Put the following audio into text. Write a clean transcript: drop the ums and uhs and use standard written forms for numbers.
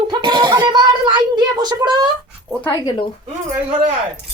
উঠে পড়ো ওখানে, এবার লাইন দিয়ে বসে পড়ো। কোথায় গেল? এই ঘরে আয়।